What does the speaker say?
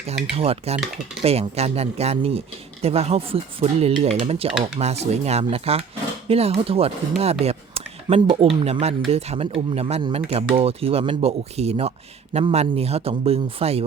การทอดการคลุกแป้งการนั่นการนี่ แต่ว่าเฮาฝึกฝนเรื่อยๆ แล้วมันจะออกมาสวยงามนะคะ เวลาเฮาทอดขึ้นมาแบบมันบ่อมน้ำมันเด้อถ้ามันอมน้ำมันมันก็บ่ถือว่ามันบ่โอเคเนาะน้ำมันนี่เฮาต้องเบิ่งไฟ